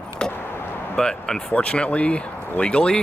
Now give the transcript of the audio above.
But unfortunately, legally,